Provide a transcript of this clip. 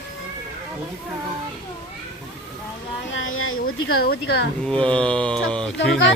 야야야, 어디가 어디가. 우와, 개 있네.